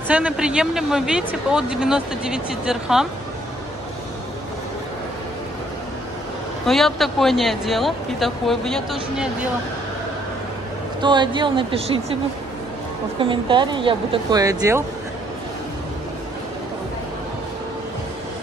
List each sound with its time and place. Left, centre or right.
0.1 s speech: centre
6.6 s speech: centre
11.0 s a woman's voice: centre
13.2 s a woman's voice: centre